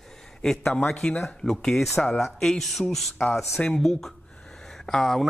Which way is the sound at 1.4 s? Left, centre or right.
Centre.